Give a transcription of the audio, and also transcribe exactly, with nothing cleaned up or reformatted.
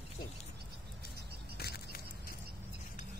Sim.